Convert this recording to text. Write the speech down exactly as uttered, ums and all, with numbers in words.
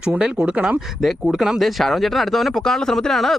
ചൂണ്ടയിൽ കൊടുക്കണം, ദേ കൊടുക്കണം. ദേ ഷാരോൺ ചേട്ടൻ അടുത്തവനെ പൊക്കാനുള്ള ശ്രമത്തിലാണ്.